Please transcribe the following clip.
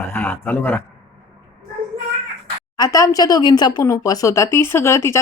हा, चालू करा. आता आमच्या दोघींचा पण उपवास होता. ती सगळं तिच्या.